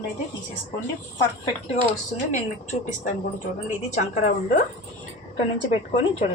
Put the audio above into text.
అయితే తీసేసుకోండి, పర్ఫెక్ట్గా వస్తుంది. నేను మీకు చూపిస్తాను కూడా చూడండి. ఇది చంక రౌండ్ ఇక్కడ నుంచి పెట్టుకొని చూడండి.